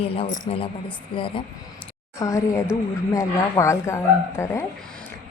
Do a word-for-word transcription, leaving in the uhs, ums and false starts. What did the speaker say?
ಎಲ್ಲ ಉರ್ಮೆಲ್ಲ ಬಡಿಸ್ತಿದ್ದಾರೆ. ಸಾರಿ, ಅದು ಉರ್ಮೆ ಅಲ್ಲ, ವಾಲ್ಗ ಅಂತಾರೆ.